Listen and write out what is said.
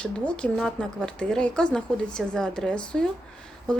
Двокімнатна квартира, яка знаходиться за адресою.